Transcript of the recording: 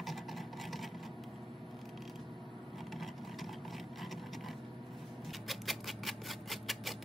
(no speech)